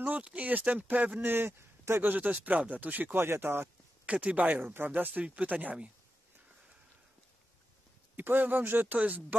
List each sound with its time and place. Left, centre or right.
0.2 s speech: right
1.3 s speech: right
2.1 s speech: right
3.2 s speech: right
4.0 s speech: right
8.2 s speech: right